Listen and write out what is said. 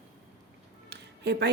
Hepa.